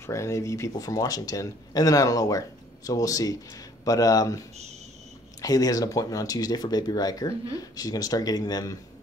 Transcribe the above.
For any of you people from Washington. And then I don't know where. So we'll see. But Haley has an appointment on Tuesday for baby Ryker. She's going to start getting them.